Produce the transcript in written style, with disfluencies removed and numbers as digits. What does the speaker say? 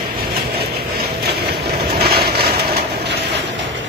(no speech)